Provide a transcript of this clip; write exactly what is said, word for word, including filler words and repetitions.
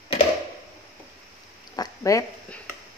Tắt bếp.